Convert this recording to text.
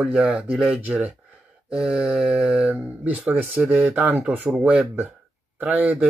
Voglia di leggere, visto che siete tanto sul web, traete.